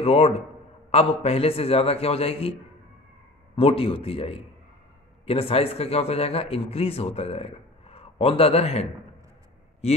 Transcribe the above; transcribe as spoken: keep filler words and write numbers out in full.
Rod अब पहले से ज़्यादा क्या हो जाएगी, मोटी होती जाएगी, यानी साइज़ का क्या होता जाएगा, इंक्रीज होता जाएगा। On the other hand ये।